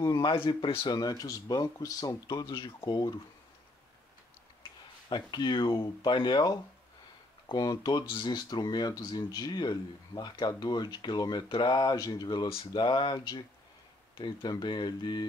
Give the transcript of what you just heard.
O mais impressionante, os bancos são todos de couro. Aqui o painel com todos os instrumentos em dia, ali, marcador de quilometragem, de velocidade, tem também ali.